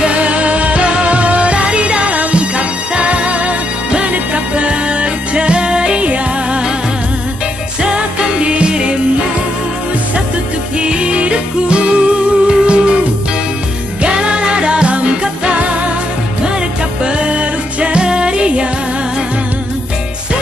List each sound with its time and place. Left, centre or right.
0.0 s music: right
7.8 s music: right
10.8 s music: right
14.0 s music: right
17.0 s music: right